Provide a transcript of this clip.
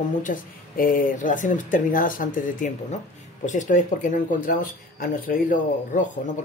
Muchas relaciones terminadas antes de tiempo, ¿no? Pues esto es porque no encontramos a nuestro hilo rojo, ¿no?